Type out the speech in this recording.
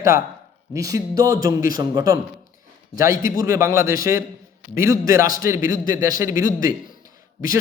একটা নিষিদ্ধ জঙ্গি সংগঠন, যা ইতিপূর্বে বাংলাদেশের বিরুদ্ধে, রাষ্ট্রের বিরুদ্ধে, দেশের বিরুদ্ধে, বিশেষ।